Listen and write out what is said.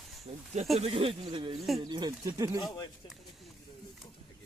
വലിച്ചിട്ട്.